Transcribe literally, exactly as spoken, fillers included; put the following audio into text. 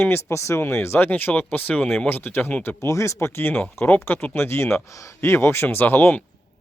Міст посилений, задній чолок посилений, можете тягнути плуги спокійно, коробка тут надійна. І, в общем, загалом.